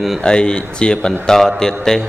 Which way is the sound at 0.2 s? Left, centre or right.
Centre.